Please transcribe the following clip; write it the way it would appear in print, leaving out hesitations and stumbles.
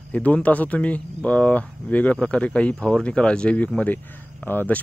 हे 2 तास तुम्ही वेगळ्या प्रकारे काही फवारणी करा जैविकमध्ये.